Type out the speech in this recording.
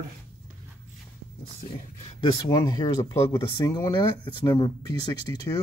Let's see. This one here is a plug with a single one in it. It's number P62.